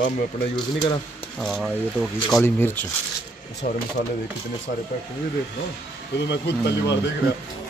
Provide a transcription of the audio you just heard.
हम अपना यूज नहीं करा। हाँ, ये तो होगी काली मिर्च। सारे मसाले देख, कितने सारे पैक हैं, ये देख ना, ये तो मैं खुद पहली बार देख रहा।